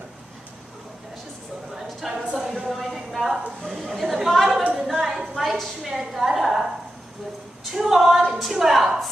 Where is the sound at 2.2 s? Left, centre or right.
Right.